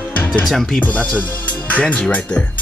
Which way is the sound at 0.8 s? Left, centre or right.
Left.